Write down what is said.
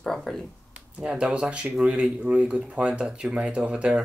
Properly. Yeah, that was actually a really, really good point that you made over there.